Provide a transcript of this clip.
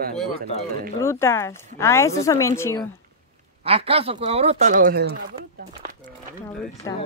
Grutas. Ah, esos son bien chivos. ¿Acaso con bruta lo Cueva bruta.